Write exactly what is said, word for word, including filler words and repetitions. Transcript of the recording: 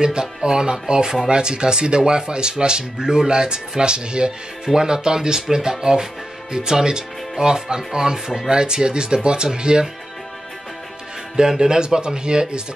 Printer on and off from right. You can see the Wi-Fi is flashing, blue light flashing here. If you want to turn this printer off, you turn it off and on from right here. This is the button here. Then the next button here is the